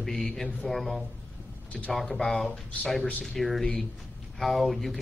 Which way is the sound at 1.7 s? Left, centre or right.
Left.